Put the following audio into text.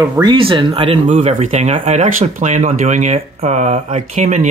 The reason I didn't move everything, I'd actually planned on doing it. I came in